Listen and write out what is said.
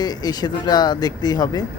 এই সেতুটা দেখতেই হবে।